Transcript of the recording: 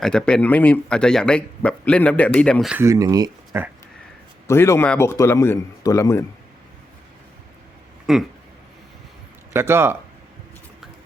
อาจจะเป็นไม่มีอาจจะอยากได้แบบเล่นนับเด็กได้ dam คืนอย่างนี้อ่ะ ตัวที่ลงมาบวกตัวละหมื่นตัวละหมื่น แล้วก็